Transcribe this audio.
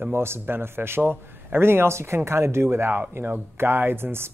the most beneficial. Everything else you can kind of do without, you know, guides and